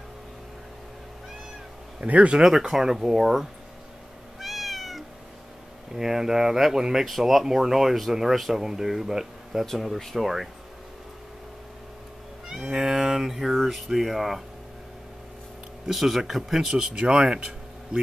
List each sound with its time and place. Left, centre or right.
2.0 s speech: right
2.3 s speech: centre
4.4 s cat: centre
5.9 s speech: centre
7.1 s speech: centre
9.7 s speech: centre
12.6 s speech: centre
15.9 s speech: centre
16.9 s speech: right